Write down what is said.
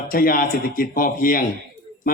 ชญาเศรษฐกิจพอเพียง